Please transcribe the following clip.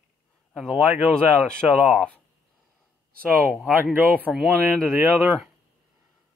And the light goes out, it's shut off. So I can go from one end to the other.